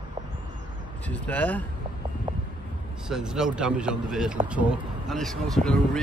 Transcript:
Which is there. So there's no damage on the vehicle at all, and it's also got a rear.